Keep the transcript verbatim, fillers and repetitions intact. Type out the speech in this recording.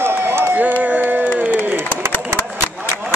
Yay!